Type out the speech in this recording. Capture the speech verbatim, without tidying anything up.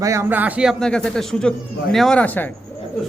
ভাই, আমরা আসি আপনার কাছে একটা সুযোগ নেওয়ার আশায়। এত।